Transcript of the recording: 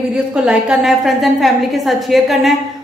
Videos को like करना है, friends and family के साथ शेयर करना है।